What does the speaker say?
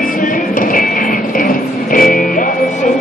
Світ. Я.